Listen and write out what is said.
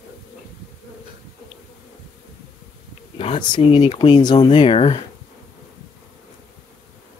Not seeing any queens on there.